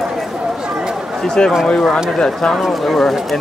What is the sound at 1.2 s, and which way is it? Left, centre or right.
Speech, centre.